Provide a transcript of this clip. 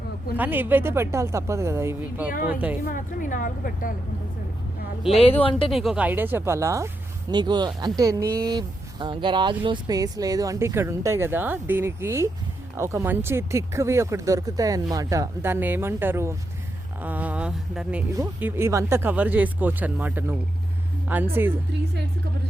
కొన్ని. కానీ ఇవైతే పెట్టాలి, తప్పదు కదా, ఇవి పోతాయి. ఇవి మాత్రం ఈ నాలుగు పెట్టాలి కంపల్సరీ, నాలుగు. లేదు అంటే నీకు ఒక ఐడియా చెప్పాలా? నీకు అంటే నీ గరాజ్లో స్పేస్ లేదు అంటే ఇక్కడ ఉంటాయి కదా, దీనికి ఒక మంచి థిక్వి ఒకటి దొరుకుతాయి అన్నమాట. దాన్ని ఏమంటారు? దాన్ని ఇగో ఇవంతా కవర్ చేసుకోవచ్చు అనమాట నువ్వు అన్సీజ్. Three sides cover.